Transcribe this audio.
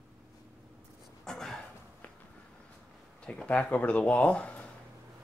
Take it back over to the wall.